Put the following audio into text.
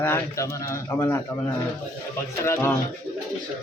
Tama na. Tama na, tama na. Pagsarado. Oh.